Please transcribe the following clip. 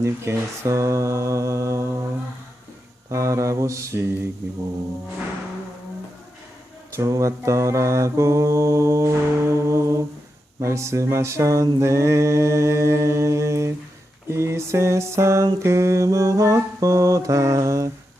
하나님께서 바라보시고 좋았더라고 말씀하셨네. 이 세상 그 무엇보다.